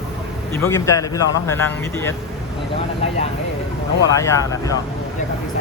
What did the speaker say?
อิ่มอกอิ่มใจเลยพี่น้องเนาะในนั่ง BTS แต่ว่าหลายอย่างเลย โอ้หลายอย่างแหละพี่น้อง เกี่ยวกับ